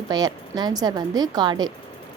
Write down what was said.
பெயர். ஆன்சர் வந்து காடு.